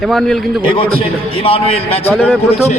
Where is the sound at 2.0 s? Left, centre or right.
Centre.